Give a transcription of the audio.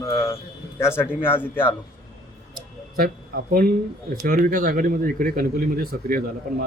त्यासाठी मी आज इथे आलो. साहेब, आपण शहर विकास आघाडीमध्ये इकडे कणकवलीमध्ये सक्रिय झाला, पण.